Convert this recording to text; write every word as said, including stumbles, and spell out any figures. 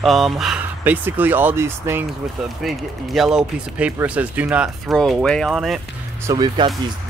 Um, basically all these things with a big yellow piece of paper says do not throw away on it. So we've got these